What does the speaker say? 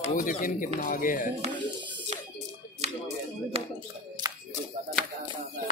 वो देखिए न कितना आगे है।